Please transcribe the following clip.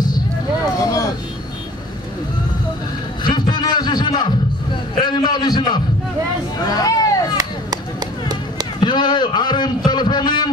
15 years is enough, and enough is enough. Yu harim Telefomin,